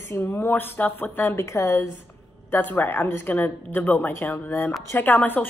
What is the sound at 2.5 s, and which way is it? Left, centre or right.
A woman's voice, left.